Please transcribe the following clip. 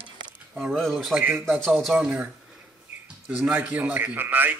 All right, it looks like that's all that's on there. Is Nike and Lucky. So Nike.